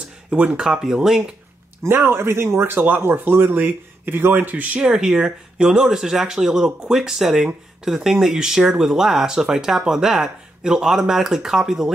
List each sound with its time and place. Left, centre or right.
0.3 s speech: centre
1.8 s a man's voice: right
2.7 s speech: right
4.7 s speech: centre